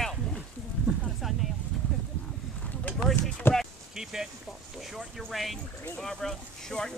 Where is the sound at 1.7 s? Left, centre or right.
Centre.